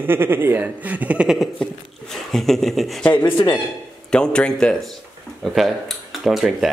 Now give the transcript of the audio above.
Yeah. Hey, Mr. Nick, don't drink this, okay? Don't drink that.